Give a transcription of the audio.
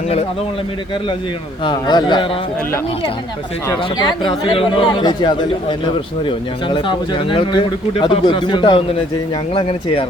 അത് ഓൺലൈൻ മീഡിയക്കാരല്ല ചെയ്യണത്. അതല്ല. പക്ഷേ ചേട്ടാ പാപ്പരാസികൾ എന്ന് പറഞ്ഞത് ചേച്ചി, അതല്ല എന്നെ പ്രശ്നം അറിയോ? ഞങ്ങൾക്ക് അത് ബുദ്ധിമുട്ടാവുന്നതെന്ന് വെച്ച് കഴിഞ്ഞാൽ ഞങ്ങൾ അങ്ങനെ ചെയ്യാറില്ല.